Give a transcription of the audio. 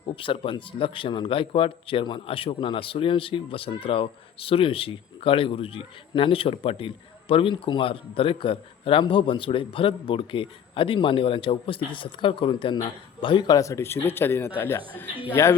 उपसरपंच लक्ष्मण गायकवाड, चेअरमन अशोक नाना सूर्यवंशी, वसंतराव सूर्यवंशी, काळे गुरुजी, ज्ञानेश्वर पाटील, प्रवीण कुमार दरेकर, रामभाऊ बनसोडे, भरत बोडके आदी मान्यवरांच्या उपस्थितीत सत्कार करून त्यांना भावी काळासाठी शुभेच्छा देण्यात आल्या. या.